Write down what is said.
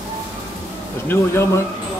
Dat is nu al jammer.